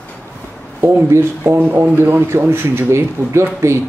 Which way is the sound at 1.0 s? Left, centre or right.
Right.